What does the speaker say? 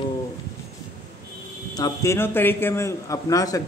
तो आप तीनों तरीके में अपना सकते।